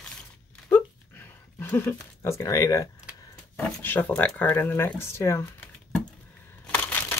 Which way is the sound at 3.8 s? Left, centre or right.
Left.